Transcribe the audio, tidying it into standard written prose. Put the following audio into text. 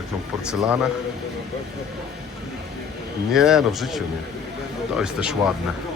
Porcelanę. Nie, no w życiu nie. To jest też ładne.